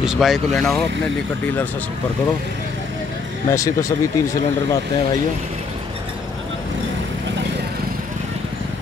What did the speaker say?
इस बाइक को लेना हो अपने निकट डीलर से संपर्क करो। मैसी तो सभी 3 सिलेंडर में आते हैं भाइयों।